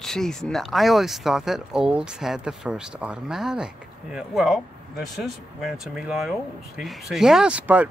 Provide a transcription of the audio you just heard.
Jeez, I always thought that Olds had the first automatic. Yeah, well, this is Ransom Eli Olds. Yes, but